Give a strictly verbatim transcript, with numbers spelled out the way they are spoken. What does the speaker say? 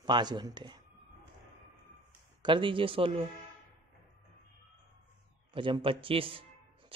पाँच घंटे। कर दीजिए सॉल्व, पचम पच्चीस।